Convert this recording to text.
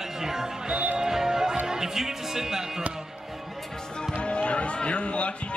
Here. If you get to sit in that throne, you're lucky.